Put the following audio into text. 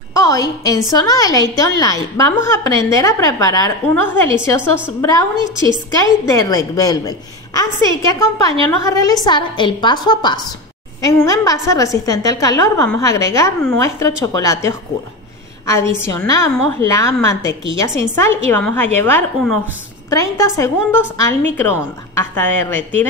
Hoy, en Zona Deleite Online, vamos a aprender a preparar unos deliciosos brownies cheesecake de Red Velvet. Así que acompáñanos a realizar el paso a paso. En un envase resistente al calor vamos a agregar nuestro chocolate oscuro. Adicionamos la mantequilla sin sal y vamos a llevar unos 30 segundos al microondas hasta derretir.